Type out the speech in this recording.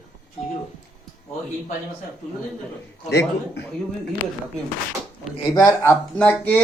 দেখুন, এবার আপনাকে।